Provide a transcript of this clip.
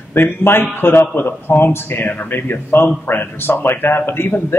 They might put up with a palm scan or maybe a thumbprint or something like that, but even